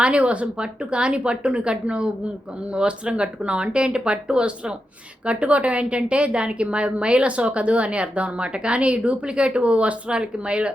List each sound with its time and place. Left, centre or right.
0.0 s a woman's voice: right